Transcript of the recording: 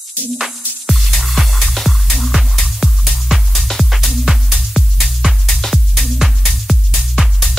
(no speech)